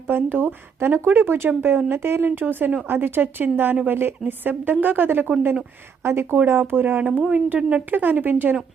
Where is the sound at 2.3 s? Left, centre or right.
Right.